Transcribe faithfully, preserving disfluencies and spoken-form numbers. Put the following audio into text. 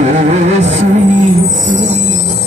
యేసుని.